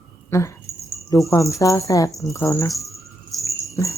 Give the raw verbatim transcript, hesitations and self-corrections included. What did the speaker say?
นะ ดูความซ่าแสบของเขานะ นะ